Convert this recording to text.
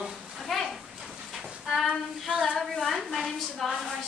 Okay. Hello everyone. My name is Siobhan or